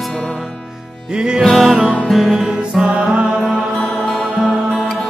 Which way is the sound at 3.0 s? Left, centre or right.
Centre.